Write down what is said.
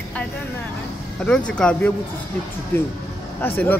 I don't know. I don't think I'll be able to sleep today. That's a lot.